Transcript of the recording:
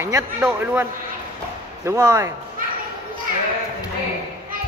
Nhất đội luôn. Đúng rồi.